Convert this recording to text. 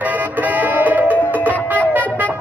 (no speech)